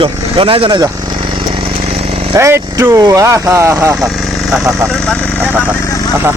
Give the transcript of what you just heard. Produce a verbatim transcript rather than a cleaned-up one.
নাই যোৱা, নাই যোৱা। এইটো আহা হা হা। আহা।